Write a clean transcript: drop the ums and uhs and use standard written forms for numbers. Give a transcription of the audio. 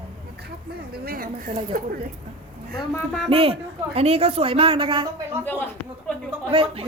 มันคับมากเลยแม่ ไม่เป็นไรอย่าพูดเยอะ มามา นี่ อันนี้ก็สวยมากนะคะ ต้องไปลดหุ่นต้องไปลด